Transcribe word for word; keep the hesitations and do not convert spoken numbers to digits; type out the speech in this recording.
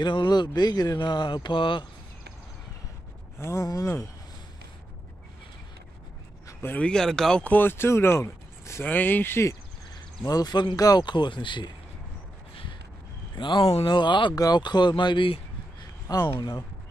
It don't look bigger than our park. I don't know. But we got a golf course too, don't it? Same shit. Motherfucking golf course and shit. And I don't know, our golf course might be, I don't know.